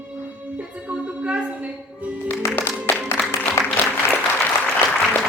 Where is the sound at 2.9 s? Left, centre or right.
Left.